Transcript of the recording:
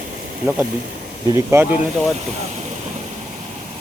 Wala ka, delikado na daw adto.